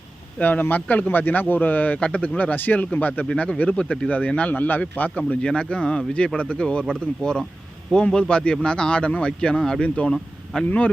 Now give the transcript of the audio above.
மக்களுக்கும் பார்த்தீங்கன்னா ஒரு கட்டத்துக்கு மேலே ரசிகர்களுக்கும் பார்த்து அப்படின்னாக்கா வெறுப்பு தட்டிது. அது என்னால் நல்லாவே பார்க்க முடிஞ்சு. எனக்கும் விஜய் படத்துக்கு ஒவ்வொரு படத்துக்கும் போகிறோம், போகும்போது பார்த்தி அப்படின்னாக்கா ஆடணும் வைக்கணும் அப்படின்னு தோணும். இன்னொரு.